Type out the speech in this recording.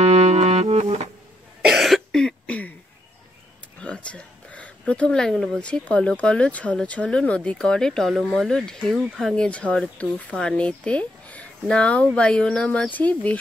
আচ্ছা, প্রথম লাইনগুলো বলছি। কল কল ছল ছল নদী করে টলমল, ঢেউ ভাঙে ঝড় তুফানেতে, নাও বাইও না মাঝি।